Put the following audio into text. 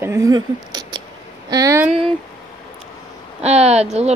And the little